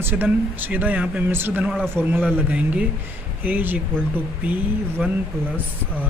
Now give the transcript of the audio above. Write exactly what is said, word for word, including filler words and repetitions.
धन, सीधा यहाँ पे मिश्र धन वाला फॉर्मूला लगाएंगे, A is equal to P one plus R.